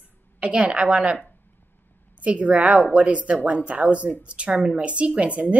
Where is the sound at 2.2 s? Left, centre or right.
Right.